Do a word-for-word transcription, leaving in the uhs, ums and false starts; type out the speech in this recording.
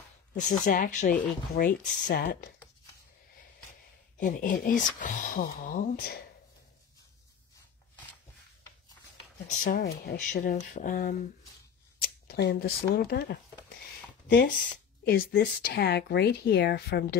This is actually a great set, and it is called, I'm sorry, I should have um, planned this a little better. This is this tag right here from